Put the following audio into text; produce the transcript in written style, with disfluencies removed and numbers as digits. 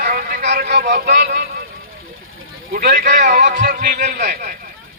क्रांतिकारकाबद्दल कुठेही काही अवाक्षर लिहिलेलं नाही.